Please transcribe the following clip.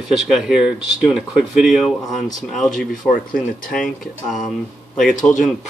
Fish guy here, just doing a quick video on some algae before I clean the tank. Like I told you in the